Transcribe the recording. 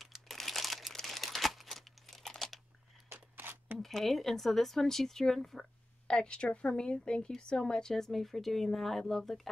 Okay, and so this one she threw in for extra for me. Thank you so much, Esmay, for doing that. I love the